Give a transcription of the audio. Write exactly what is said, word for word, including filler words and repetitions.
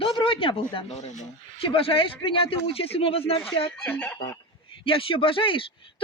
Доброго дня, Богдан. Добрий день. Чи бажаєш прийняти участь у мовознавчій акції? Так. Якщо бажаєш,